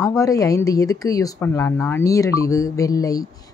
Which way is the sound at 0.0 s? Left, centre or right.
Centre.